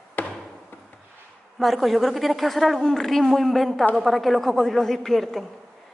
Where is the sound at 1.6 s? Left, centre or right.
Centre.